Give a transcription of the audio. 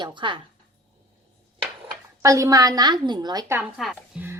ยวค่ะ ปริมาณนะ 100 กรัมค่ะ